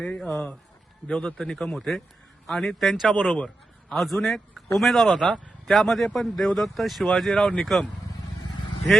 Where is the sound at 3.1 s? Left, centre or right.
Centre.